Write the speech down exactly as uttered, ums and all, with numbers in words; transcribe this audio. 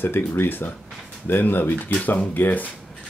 Anesthetic risk. Uh. Then uh, we give some gas.